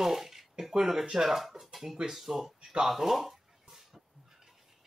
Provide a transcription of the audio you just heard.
È quello che c'era in questo scatolo.